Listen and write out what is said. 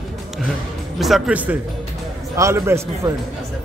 Mr. Christie, all the best, my friend.